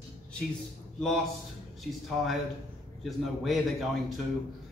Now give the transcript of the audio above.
She's lost, she's tired, she doesn't know where they're going to.